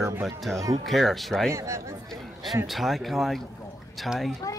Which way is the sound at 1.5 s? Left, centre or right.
Right.